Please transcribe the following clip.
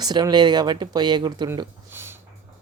అవసరం లేదు కాబట్టి పొయ్యి ఎగురుతుండు.